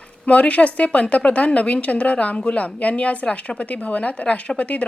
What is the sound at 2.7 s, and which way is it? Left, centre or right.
A woman's voice, left.